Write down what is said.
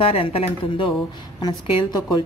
ఎంత లెంత్ ఉందో మన స్కేల్తో.